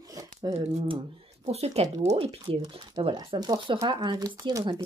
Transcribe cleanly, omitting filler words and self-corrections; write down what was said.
Pour ce cadeau. Et puis, ben voilà, ça me forcera à investir dans un